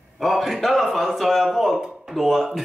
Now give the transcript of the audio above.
Ja, i alla fall så har jag valt då.